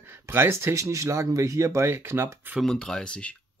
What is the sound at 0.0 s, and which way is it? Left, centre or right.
Speech, right.